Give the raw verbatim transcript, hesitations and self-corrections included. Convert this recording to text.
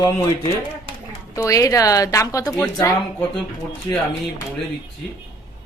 কম ওয়েটে। তো এর আহ, দাম কত পড়ছে? এর দাম কত পড়ছে আমি বলে দিচ্ছি।